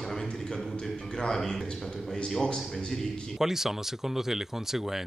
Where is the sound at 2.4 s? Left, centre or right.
Left.